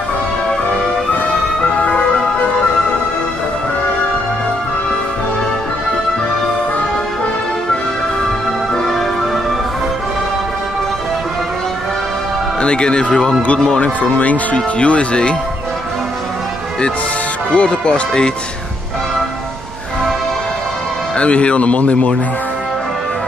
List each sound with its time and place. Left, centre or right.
1.1 s music: left
12.6 s speech: centre
14.0 s speech: left
17.5 s speech: left
21.2 s speech: left